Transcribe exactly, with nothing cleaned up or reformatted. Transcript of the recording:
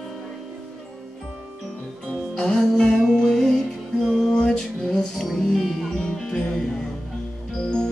I lie awake and watch her sleeping.